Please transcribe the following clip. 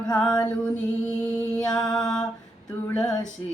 घालुनिया तुळशी.